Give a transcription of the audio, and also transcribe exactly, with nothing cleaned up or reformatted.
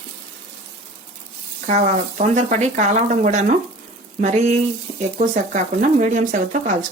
కా తొందరపడి కాలవడం కూడాను మరీ ఎక్కువ సెగ కాకుండా మీడియం సెగతో కాల్చు.